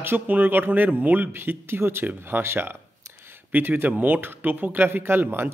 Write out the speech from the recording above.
রাজ্য পুনর্গঠনের মূল ভিত্তি হচ্ছে ভাষা। পৃথিবীতে মোট টোপোগ্রাফিক্যাল